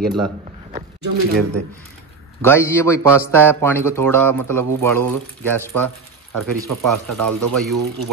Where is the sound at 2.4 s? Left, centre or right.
Centre.